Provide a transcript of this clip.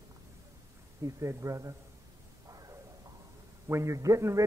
He said, brother, when you're getting ready